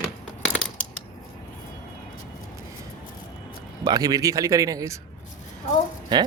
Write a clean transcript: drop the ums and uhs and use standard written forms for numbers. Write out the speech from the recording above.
બાકી બિરકી ખાલી કરીને કહીશ. હે?